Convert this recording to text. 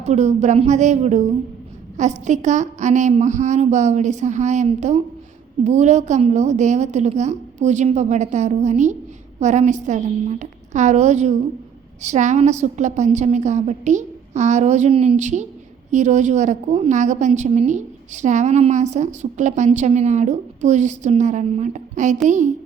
అప్పుడు బ్రహ్మదేవుడు అస్తిక అనే మహానుభావుడి సహాయంతో భూలోకంలో దేవతలుగా పూజింపబడతారు అని వరమిస్తాడనమాట. ఆ రోజు శ్రావణ శుక్ల పంచమి కాబట్టి ఆ రోజు నుంచి ఈ రోజు వరకు నాగపంచమిని శ్రావణ మాస శుక్ల పంచమి నాడు పూజిస్తున్నారనమాట. అయితే.